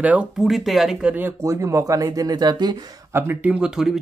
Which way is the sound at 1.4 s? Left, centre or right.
Right.